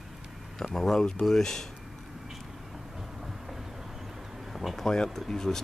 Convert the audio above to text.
Got my rose bush. Got my plant that usually